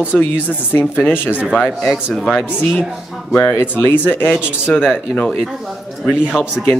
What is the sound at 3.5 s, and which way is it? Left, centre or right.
Speech, left.